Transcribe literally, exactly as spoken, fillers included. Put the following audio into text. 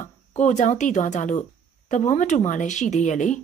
ကိုအကြောင်းသိသွားကြလို့သဘောမတူမှလည်းရှိသေးရဲ့လေ။